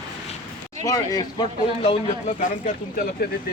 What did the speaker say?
Expert करून लावून घेतलं, कारण का तुमच्या लक्षात येते.